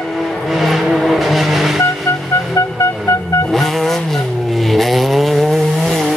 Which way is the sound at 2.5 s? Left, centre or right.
Left.